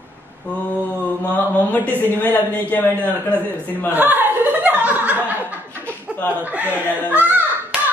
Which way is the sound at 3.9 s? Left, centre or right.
Right.